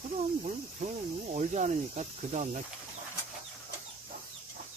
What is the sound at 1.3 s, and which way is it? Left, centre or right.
Speech, right.